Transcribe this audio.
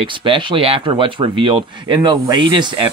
Especially after what's revealed in the latest